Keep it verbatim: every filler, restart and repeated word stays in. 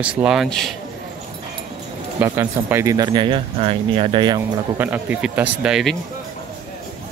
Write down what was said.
Lunch, bahkan sampai dinernya ya. Nah, ini ada yang melakukan aktivitas diving.